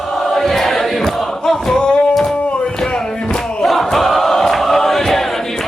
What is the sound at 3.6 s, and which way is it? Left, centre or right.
Crowd, centre.